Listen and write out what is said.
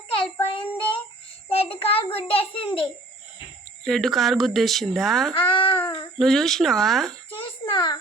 వెళ్ళిపోయింది. Red car గుద్దేసింది. Red car గుద్దేసిందా? ఆ. నువ్వు చూసినావా? చూసిన.